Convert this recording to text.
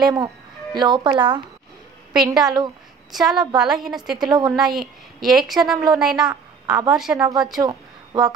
లోపల పిండాలు చాలా బలహీన స్థితిలో ఉన్నాయి. ఏ క్షణంలోనైనా అబార్షన్ అవ్వచ్చు.